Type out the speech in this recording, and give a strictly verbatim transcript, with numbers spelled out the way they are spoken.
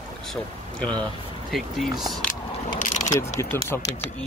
So I'm gonna take these kids, get them something to eat.